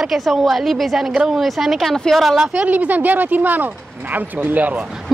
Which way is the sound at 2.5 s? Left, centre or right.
Right.